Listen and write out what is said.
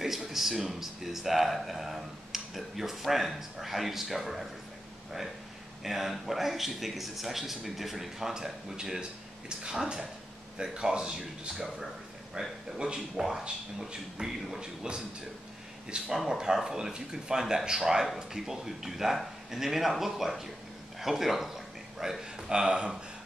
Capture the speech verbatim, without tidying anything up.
Facebook assumes is that, um, that your friends are how you discover everything, right? And what I actually think is it's actually something different in content, which is it's content that causes you to discover everything, right? That what you watch and what you read and what you listen to is far more powerful. And if you can find that tribe of people who do that, and they may not look like you, I hope they don't look like me, right? Um,